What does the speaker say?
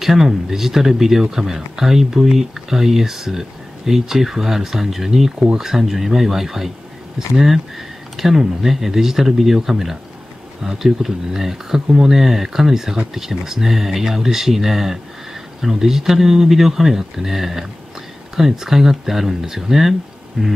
キヤノンデジタルビデオカメラ IVIS HFR32 光学32倍 Wi-Fi ですね。キヤノンのね、デジタルビデオカメラということでね、価格もね、かなり下がってきてますね。いや、嬉しいね。デジタルビデオカメラってね、かなり使い勝手あるんですよね。うん。